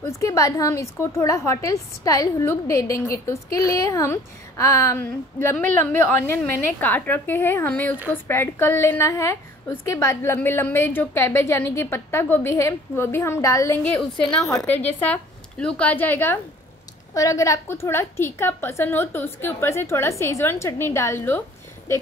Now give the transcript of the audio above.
उसके बाद हम इसको थोड़ा hotel style look दे देंगे। तो उसके लिए हम लंबे लंबे ऑनियन मैंने काट रखे हैं, हमें उसको स्प्रेड कर लेना है। उसके बाद लंबे लंबे जो कैबेज यानी कि पत्ता गोभी है वो भी हम डाल देंगे, उससे ना होटल जैसा लुक आ जाएगा। और अगर आपको थोड़ा तीखा पसंद हो तो उसके ऊपर से थोड़ा शेजवान चटनी डाल दो।